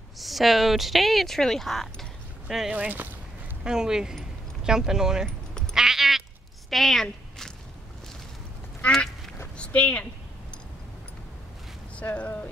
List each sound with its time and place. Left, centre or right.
0.2 s speech: centre
2.7 s speech: right
3.6 s speech: centre
5.5 s cat: centre
5.8 s cat: centre
6.7 s speech: centre
8.9 s quack: centre
9.6 s speech: centre
12.0 s speech: centre